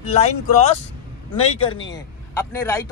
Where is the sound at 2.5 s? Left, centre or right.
Centre.